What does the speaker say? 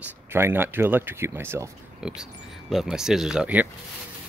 Trying not to electrocute myself. Oops, left my scissors out here.